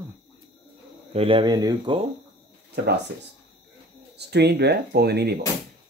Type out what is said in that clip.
Grade 11 new go chapter 6 string အတွက်ပုံစံလေးတွေပေါ့။